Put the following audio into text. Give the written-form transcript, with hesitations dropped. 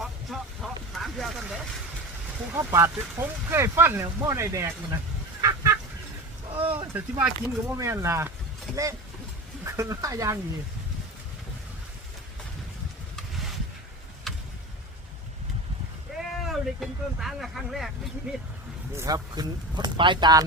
เชาะเชาะสามเทื่อกันเด้ ผมเขาปาดผมเคยฟันแล้วบ่ได้แดกมันนะ โอ้แต่ที่ว่ากินก็บ่แม่นล่ะเละ ขึ้นมาอย่างดี เอ้าได้กินต้นตาลละครั้งแรกในชีวิต นี่ครับขึ้นปลายตาล